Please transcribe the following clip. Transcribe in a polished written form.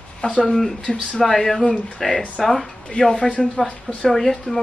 Alltså en typ Sverige runt-resa. Jag har faktiskt inte varit på så jättemånga.